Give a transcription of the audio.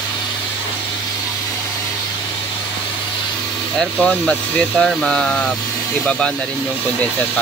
Aircon, much better, maibaba na rin yung condenser.